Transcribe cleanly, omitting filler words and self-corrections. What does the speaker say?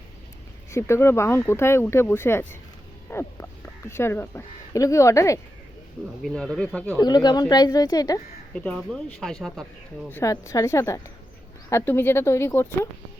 শিব ঠাকুরের বাহন কোথায় উঠে বসে আছে, বাবা, বিশাল ব্যাপার। এগুলো কি অর্ডারে? না, বিনা অর্ডারে থাকে। এগুলো কেমন প্রাইস রয়েছে এটা? এটা আপনার ওই 7.5-8 এর মধ্যে। 7, 7.5-8। আর তুমি যেটা তৈরি করছো?